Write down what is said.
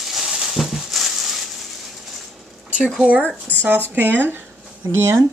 2-quart saucepan again.